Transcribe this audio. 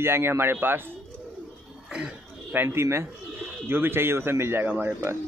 जाएंगे हमारे पास फैंसी में, जो भी चाहिए वो सब मिल जाएगा हमारे पास।